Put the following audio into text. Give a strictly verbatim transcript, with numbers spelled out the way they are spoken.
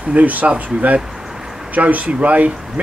New subs we've had: Josie Ray,